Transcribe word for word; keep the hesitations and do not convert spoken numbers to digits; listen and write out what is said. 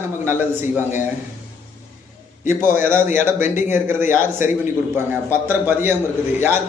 நமக்கு நல்லது செய்வாங்க? இப்போ ஏதாவது இடம் பெண்டிங்காக இருக்கிறத யார் சரி பண்ணி கொடுப்பாங்க? பத்திரம் பதியாமல் இருக்குது, யார்?